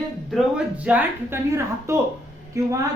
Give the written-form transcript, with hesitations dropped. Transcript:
द्रव ज्या ठिकाणी राहतो किंवा.